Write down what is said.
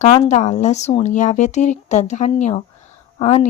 कांदा, लसूण या व्यतिरिक्त धान्य आणि.